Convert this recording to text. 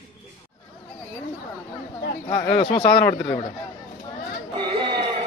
சும்மா சாதாரண எடுத்துட்டு மேடம்.